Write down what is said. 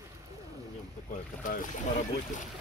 На нем такое катаюсь по работе.